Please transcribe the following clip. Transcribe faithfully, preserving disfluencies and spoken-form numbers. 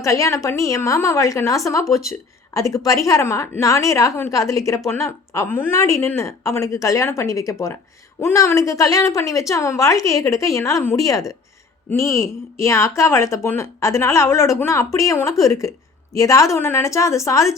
கல்யாணம் பண்ணி என் மாமா வாழ்க்கை நாசமாக போச்சு. அதுக்கு பரிகாரமாக நானே ராகவன் காதலிக்கிற பொண்ணை முன்னாடி நின்று அவனுக்கு கல்யாணம் பண்ணி வைக்க போகிறேன். உன்னை அவனுக்கு கல்யாணம் பண்ணி வச்சு அவன் வாழ்க்கையை கெடுக்க என்னால் முடியாது. நீ என் அக்கா வளர்த்த பொண்ணு, அதனால அவளோட குணம் அப்படியே உனக்கும் இருக்குது. ஏதாவது ஒன்று நினச்சா அதை சாதிச்சு.